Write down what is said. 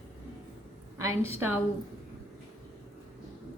And stove.